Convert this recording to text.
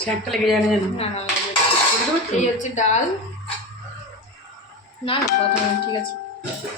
একটা লেগে যায় না যেন। না না, এই হচ্ছে ডাল। না না, কথা না, ঠিক আছে।